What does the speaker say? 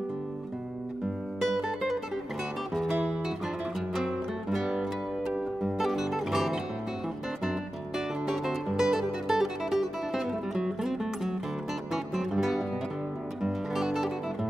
(no speech)